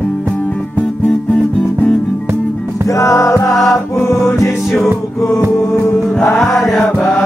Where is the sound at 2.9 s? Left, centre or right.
Left.